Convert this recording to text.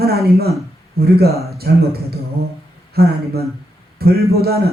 하나님은 우리가 잘못해도 하나님은 벌보다는